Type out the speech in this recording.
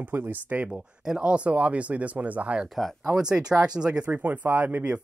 Completely stable. And also, obviously, this one is a higher cut. I would say traction's like a 3.5, maybe a